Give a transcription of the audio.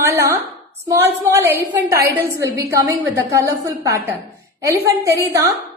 Mala, small small elephant idols will be coming with the colorful pattern. Elephant தெரியுதா?